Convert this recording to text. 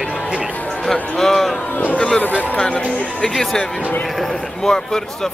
Heavy? A little bit, kind of. It gets heavy. The more I put stuff.